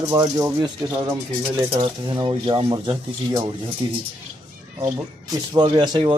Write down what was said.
बार जो भी उसके साथ हम फीमेल लेकर आते थे ना, वो या मर जाती थी या उड़ जाती थी। अब इस बार भी ऐसा ही हुआ।